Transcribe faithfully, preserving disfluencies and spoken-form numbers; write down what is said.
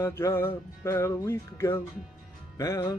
My job about a week ago. Now.